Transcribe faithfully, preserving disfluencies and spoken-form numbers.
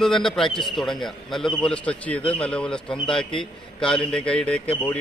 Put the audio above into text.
ഇന്ന് തന്നെ പ്രാക്ടീസ് തുടങ്ങുക. നല്ലതുപോലെ സ്ട്രെച്ച് ചെയ്ത് നല്ലതുപോലെ സ്ട്രെങ്താക്കി കാലിന്റെയും കൈയുടെയൊക്കെ ബോഡി.